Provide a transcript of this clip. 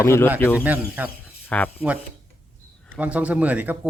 มีหลุดอยู่ ส่วนมากก็สิแม่นครับ ครับ งวดวังสองเสมอนี่กับ